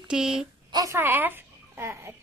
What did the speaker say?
T. F I F.